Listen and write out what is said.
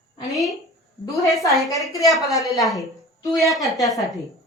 आणि डू हे सहाय्यकारी क्रियापद आलेलं आहे तू या कर्त्यासाठी.